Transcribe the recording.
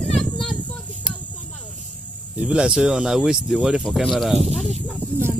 E be like say una waist dey worry for camera. I dey snap una.